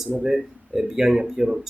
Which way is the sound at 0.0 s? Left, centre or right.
Centre.